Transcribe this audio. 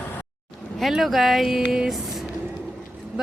Hello guys.